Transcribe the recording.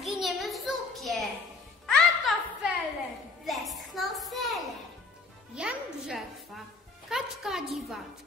Zginiemy w zupie. A to feler! Westchnął seler. Jan Brzechwa, Kaczka dziwaczka.